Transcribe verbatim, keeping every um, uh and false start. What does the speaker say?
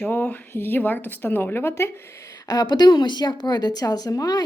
Що її варто встановлювати. Подивимось, як пройде ця зима.